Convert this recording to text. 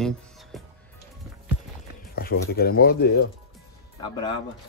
O cachorro tá querendo morder, ó. Tá brava.